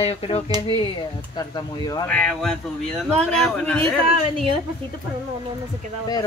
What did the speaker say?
Yo creo que sí, tartamudeó algo. Bueno, en su vida no creo, en la de él. Venía despacito, pero no se quedaba. Pero